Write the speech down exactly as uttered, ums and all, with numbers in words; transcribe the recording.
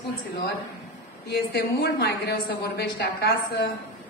Este mult mai greu să vorbești acasă.